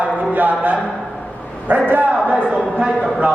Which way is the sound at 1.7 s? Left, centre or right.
Right.